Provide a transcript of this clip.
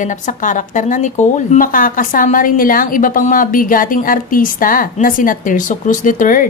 Ganap sa karakter na Nicole. Makakasama rin nila ang iba pang mga bigating artista na sina Tirso Cruz III,